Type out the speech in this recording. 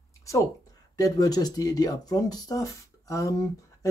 So that were just the upfront stuff. And